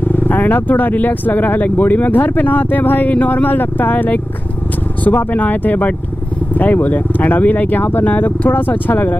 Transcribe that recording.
And अब थोड़ा relax लग रहा है लाइक बॉडी में। घर पे नहाते हैं भाई नॉर्मल लगता है, लाइक सुबह पे नहाए थे बट क्या ही बोले। एंड अभी लाइक यहाँ पर नहाए तो थोड़ा सा अच्छा लग रहा है।